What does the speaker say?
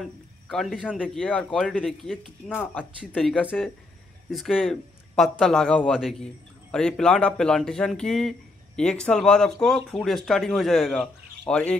Condition देखिए और quality देखिए, कितना अच्छी तरीक़ा से इसके पत्ता लगा हुआ देखिए। और ये प्लांट आप प्लांटेशन की एक साल बाद आपको फूड स्टार्टिंग हो जाएगा। और ये।